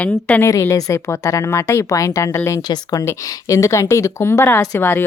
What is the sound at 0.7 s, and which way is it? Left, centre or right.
A woman's voice, left.